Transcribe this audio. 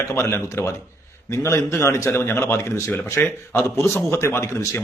നേതാക്കന്മാരല്ല ഉത്തരവാദി. നിങ്ങൾ എന്ത് കാണിച്ചാലും ഞങ്ങളെ ബാധിക്കുന്ന വിഷയമല്ല. പക്ഷേ അത് പൊതുസമൂഹത്തെ ബാധിക്കുന്ന വിഷയം.